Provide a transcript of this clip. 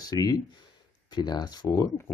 3 plus 4.